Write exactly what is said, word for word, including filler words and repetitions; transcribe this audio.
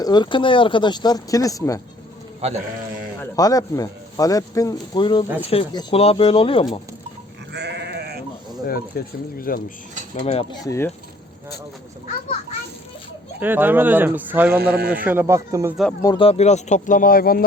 Irkı ne arkadaşlar? Kilis mi? Halep. Halep mi? Halep'in kuyruğu şey kulağı böyle oluyor mu? Evet, keçimiz güzelmiş. Meme yapısı iyi. Evet Ahmet Hocam. Hayvanlarımız, hayvanlarımıza şöyle baktığımızda burada biraz toplama hayvanlar.